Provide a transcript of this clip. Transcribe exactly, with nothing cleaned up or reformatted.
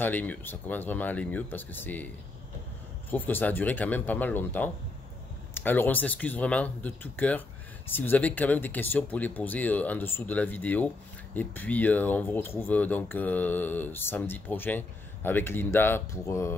À aller mieux. Ça commence vraiment à aller mieux parce que c'est. Je trouve que ça a duré quand même pas mal longtemps. Alors on s'excuse vraiment de tout cœur. Si vous avez quand même des questions, vous pouvez les poser euh, en dessous de la vidéo. Et puis euh, on vous retrouve euh, donc euh, samedi prochain avec Linda pour. Euh,